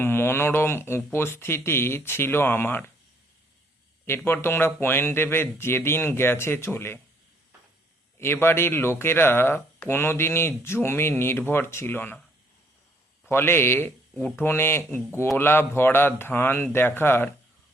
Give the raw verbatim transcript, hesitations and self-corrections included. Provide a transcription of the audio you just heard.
মনোরম উপস্থিতি ছিল আমার। এরপর তোমরা পয়েন্ট দেবে, যেদিন গেছে চলে। এ বাড়ির লোকেরা কোনোদিনই জমি নির্ভর ছিল না, ফলে উঠোনে গোলা ভরা ধান দেখার।